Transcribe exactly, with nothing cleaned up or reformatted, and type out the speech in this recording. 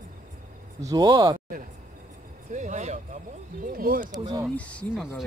Zoou? Aí, ó, tá bom. Tem uma coisa ali em cima, galera.